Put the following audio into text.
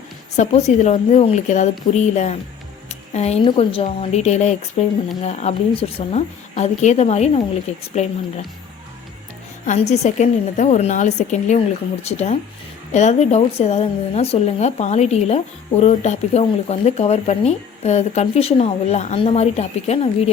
Suppose இதில் வந்து உங்களுக்கு ஏதாவது புரியல, இன்னும் கொஞ்சம் டீட்டெயிலாக எக்ஸ்பிளைன் பண்ணுங்கள் அப்படின்னு சொல்லி சொன்னால் அதுக்கேற்ற மாதிரி நான் உங்களுக்கு எக்ஸ்பிளைன் பண்ணுறேன். 5 செகண்ட் என்னத்தை ஒரு 4 செகண்ட்லேயே உங்களுக்கு முடிச்சிட்டேன். ஏதாவது டவுட்ஸ் ஏதாவது இருந்ததுன்னா சொல்லுங்கள். பாலிட்டியில் ஒரு ஒரு டாப்பிக்காக உங்களுக்கு வந்து கவர் பண்ணி அது கன்ஃபியூஷன் ஆகும்ல, அந்த மாதிரி டாப்பிக்கை நான் வீடியோ.